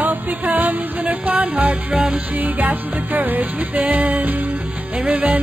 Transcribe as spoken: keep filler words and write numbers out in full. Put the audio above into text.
Becomes in her fond heart drum, she gasps the courage within. In revenge.